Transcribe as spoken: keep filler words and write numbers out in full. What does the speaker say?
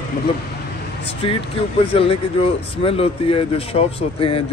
मतलब स्ट्रीट के ऊपर चलने की जो स्मेल होती है, जो शॉप्स होते हैं।